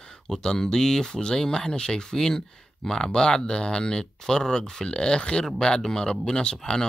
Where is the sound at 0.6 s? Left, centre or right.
Centre.